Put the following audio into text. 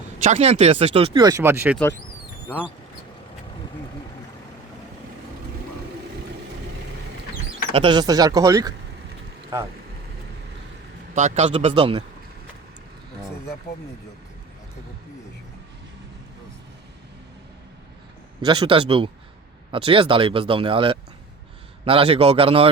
Ciachnięty jesteś, to już piłeś chyba dzisiaj coś. No. A też jesteś alkoholik? Tak. Tak, każdy bezdomny. Chcę zapomnieć o tym, dlatego piję się. Grzesiu też był. Znaczy jest dalej bezdomny, ale na razie go ogarnąłem.